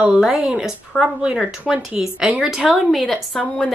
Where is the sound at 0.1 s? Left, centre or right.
Centre.